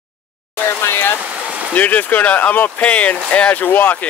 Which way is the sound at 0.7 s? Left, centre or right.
Left.